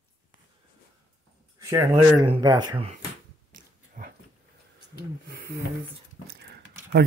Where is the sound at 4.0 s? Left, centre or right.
Right.